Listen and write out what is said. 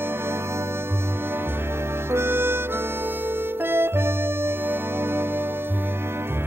(no speech)